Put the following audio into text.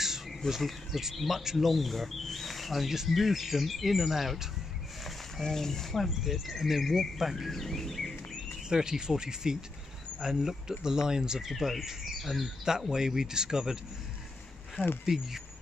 Was much longer. I just moved them in and out and clamped it, and then walked back 30-40 feet and looked at the lines of the boat, and that way we discovered how big